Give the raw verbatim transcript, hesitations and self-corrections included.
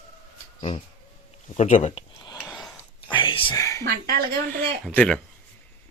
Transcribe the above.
ఉమ్, కూర్చోబెట్టు. మంట అలాగే ఉంటది. తిను.